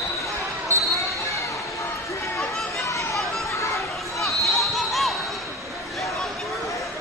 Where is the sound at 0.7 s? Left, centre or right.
Right.